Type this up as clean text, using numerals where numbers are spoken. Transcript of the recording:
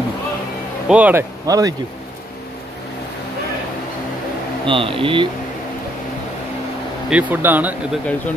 ഓ, അവിടെ മാറി നിൽക്കൂ. ഈ ഫുഡാണ് ഇത് കഴിച്ചുകൊണ്ട്.